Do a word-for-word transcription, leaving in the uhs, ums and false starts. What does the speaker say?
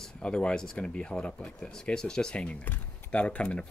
Otherwise, it's gonna be held up like this. Okay, so it's just hanging there. That'll come into